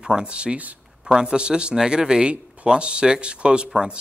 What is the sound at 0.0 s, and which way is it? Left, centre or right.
Speech, centre.